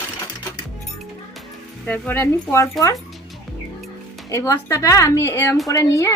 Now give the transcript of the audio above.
তারপরে আমি পরপর এই বস্তাটা আমি এরকম করে নিয়ে